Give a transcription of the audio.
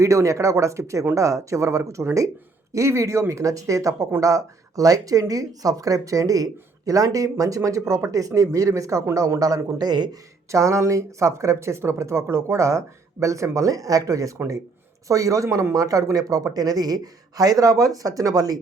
వీడియోని ఎక్కడా కూడా స్కిప్ చేయకుండా చివరి వరకు చూడండి. ఈ వీడియో మీకు నచ్చితే తప్పకుండా లైక్ చేయండి, సబ్స్క్రైబ్ చేయండి. ఇలాంటి మంచి మంచి ప్రాపర్టీస్ని మీరు మిస్ కాకుండా ఉండాలనుకుంటే ఛానల్ని సబ్స్క్రైబ్ చేసుకున్న ప్రతి ఒక్కరు కూడా బెల్ సింబల్ని యాక్టివ్ చేసుకోండి. సో ఈరోజు మనం మాట్లాడుకునే ప్రాపర్టీ అనేది హైదరాబాద్ సత్తెనపల్లి.